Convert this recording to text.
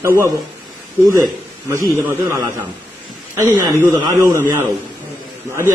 တဝက်ပေါ့90မရှိရင်ကျွန်တော်ပြဿနာလာရှာမယ်။အဲ့ဒီညဒီလိုစကားပြောလို့မရတော့ဘူး။အပြ